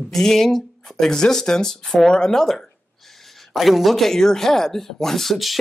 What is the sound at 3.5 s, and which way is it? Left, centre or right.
Speech, centre.